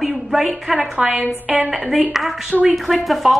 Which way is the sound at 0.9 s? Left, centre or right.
Right.